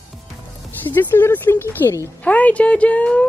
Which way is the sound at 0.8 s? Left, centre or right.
Left.